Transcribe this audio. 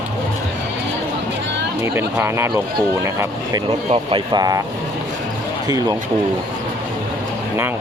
นี่เป็นพาหนะหลวงปู่นะครับ เป็นรถก็ไฟฟ้า ที่หลวงปู่ นั่ง